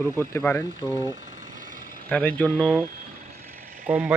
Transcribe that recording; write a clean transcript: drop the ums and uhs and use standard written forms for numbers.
শুরু করতে পারেন। তো তাদের জন্য কম।